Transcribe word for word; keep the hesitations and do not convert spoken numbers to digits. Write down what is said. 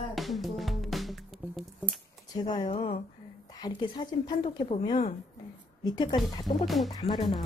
조금 제가요 다 이렇게 사진 판독해 보면 밑에까지 다 동글동글 다 말아놔.